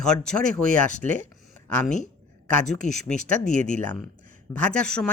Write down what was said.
ঝরঝরে হয়ে আসলে আমি কাজু কিশমিশটা দিয়ে দিলাম। ভাজার সময়।